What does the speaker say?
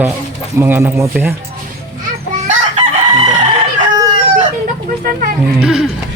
Mga anak mo, ate, ha? Bitin ko basta.